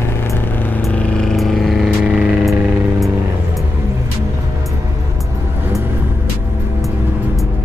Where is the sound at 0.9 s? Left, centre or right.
Centre.